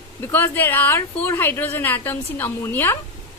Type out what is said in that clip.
Because there are 4 hydrogen atoms in ammonium.